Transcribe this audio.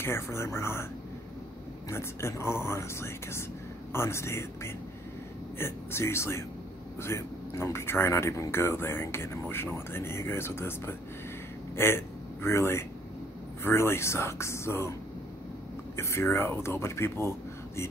Care for them or not. And that's in all honesty, because honesty, I mean, it seriously, I'm trying not to even go there and get emotional with any of you guys with this, but it really, really sucks. So if you're out with a whole bunch of people you